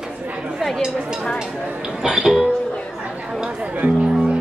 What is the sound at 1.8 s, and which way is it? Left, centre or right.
Music, centre.